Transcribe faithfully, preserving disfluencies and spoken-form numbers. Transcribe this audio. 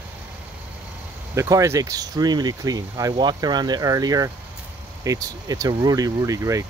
The car is extremely clean. I walked around it earlier. It's, it's a really, really great